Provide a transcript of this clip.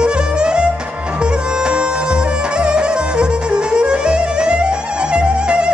(no speech)